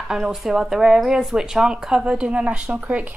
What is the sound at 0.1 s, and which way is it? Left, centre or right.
Speech, centre.